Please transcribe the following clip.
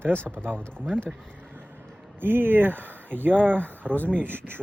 Теса, подали документи. І я розумію, що